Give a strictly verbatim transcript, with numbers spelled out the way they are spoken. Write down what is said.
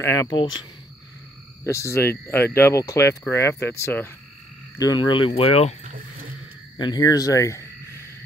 Apples. This is a, a double cleft graft that's uh, doing really well. And here's a